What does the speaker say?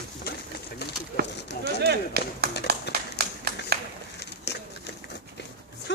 그렇지.